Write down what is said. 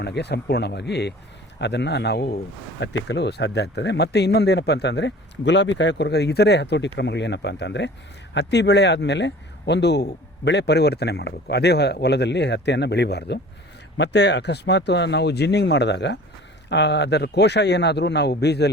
ಒಣಗೆ ಸಂಪೂರ್ಣವಾಗಿ ಅದನ್ನು ನಾವು ಹತ್ತಿಕ್ಕಲು ಸಾಧ್ಯ ಆಗ್ತದೆ. ಮತ್ತು ಇನ್ನೊಂದೇನಪ್ಪ ಅಂತಂದರೆ, ಗುಲಾಬಿ ಕಾಯಕೊರಕ ಇತರೆ ಹತೋಟಿ ಕ್ರಮಗಳೇನಪ್ಪ ಅಂತಂದರೆ, ಹತ್ತಿ ಬೆಳೆ ಆದಮೇಲೆ ಒಂದು ಬೆಳೆ ಪರಿವರ್ತನೆ ಮಾಡಬೇಕು. ಅದೇ ಹೊಲದಲ್ಲಿ ಹತ್ತಿಯನ್ನು ಬೆಳಿಬಾರ್ದು. ಮತ್ತು ಅಕಸ್ಮಾತ್ ನಾವು ಜಿನ್ನಿಂಗ್ ಮಾಡಿದಾಗ ಅದರ ಕೋಶ ಏನಾದರೂ ನಾವು ಬೀಜದಲ್ಲಿ.